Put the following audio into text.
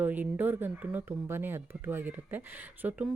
ಇಂಡೋರ್ಗಂತೂ ತುಂಬಾ ಅದ್ಭುತವಾಗಿರುತ್ತೆ. ಸೊ ತುಂಬ.